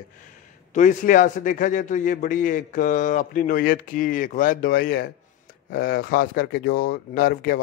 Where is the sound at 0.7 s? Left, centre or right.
Left.